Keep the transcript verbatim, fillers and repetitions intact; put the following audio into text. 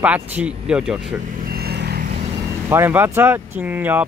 八七六九四。花莲发车，金幺。